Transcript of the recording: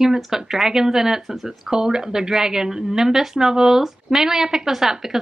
It's got dragons in it since it's called the Dragonimbus novels. Mainly I picked this up because